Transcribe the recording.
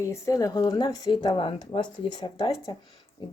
Сили, головне в свій талант. У вас тоді все вдасться.